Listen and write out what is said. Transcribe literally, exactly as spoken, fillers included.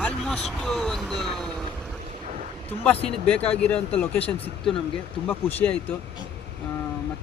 Almost ಒಂದು ತುಂಬ ಸೀನಿಗೆ ಬೇಕಾಗಿರೋಂಥ location ಸಿಕ್ತು ನಮಗೆ, ತುಂಬ ಖುಷಿ ಆಯಿತು. ಮತ್ತು.